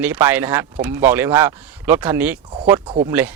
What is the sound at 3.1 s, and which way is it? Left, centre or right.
Speech, centre.